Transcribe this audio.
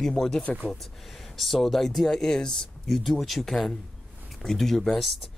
Be more difficult. So the idea is you do what you can, you do your best.